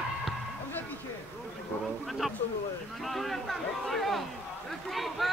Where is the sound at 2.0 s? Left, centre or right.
Centre.